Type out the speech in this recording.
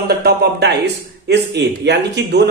On the top of dice is 8, यानी कि 2।